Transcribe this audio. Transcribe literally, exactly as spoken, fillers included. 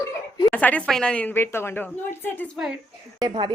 ಸ್ಯಾಟಿಸ್ಫೈನಾ ನೀನು ವೇಟ್ ತಗೊಂಡು? Not satisfied. Bhabhi.